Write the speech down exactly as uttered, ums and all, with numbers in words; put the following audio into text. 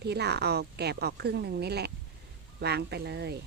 ที่เราเอาแกบออกครึ่งหนึ่งนี่แหละ วางไปเลย